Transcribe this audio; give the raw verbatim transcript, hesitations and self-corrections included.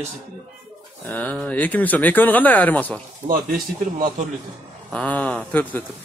Эки миң сом. Экөөнүн кандай айырмасы бар? Мына беш литр, мына төрт литр. Төрт литр.